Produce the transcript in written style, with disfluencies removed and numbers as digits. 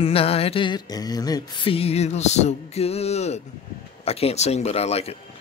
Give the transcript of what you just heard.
United and it feels so good. I can't sing, but I like it.